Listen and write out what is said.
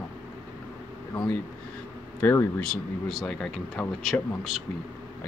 It only very recently was like I can tell a chipmunk squeak. I